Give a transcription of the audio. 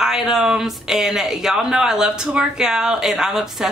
Items, and y'all know I love to work out and I'm obsessed.